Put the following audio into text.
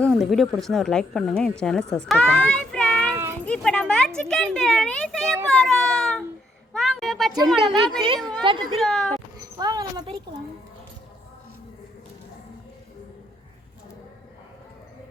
இந்த வீடியோ பிடிச்சிருந்தா ஒரு லைக் பண்ணுங்கள், என் சேனலை சப்ஸ்கிரைப் பண்ணுங்கள். ஹாய் ஃப்ரெண்ட்ஸ், இப்போ நம்ம சிக்கன் பிரியாணி செய்ய போறோம். வாங்க, பச்சை மிளகாய் வாங்க நம்ம பிரிக்கலாம்.